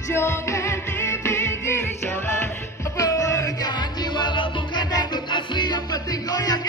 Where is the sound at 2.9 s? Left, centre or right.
Left.